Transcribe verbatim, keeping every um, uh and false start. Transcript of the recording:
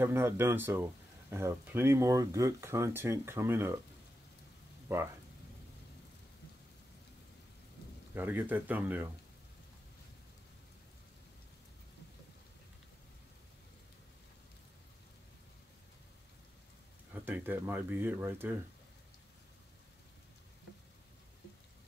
Have not done so. I have plenty more good content coming up. Bye. Gotta get that thumbnail. I think that might be it right there.